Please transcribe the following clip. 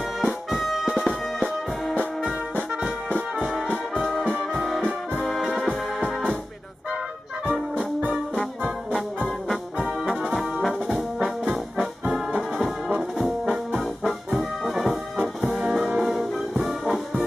(no speech)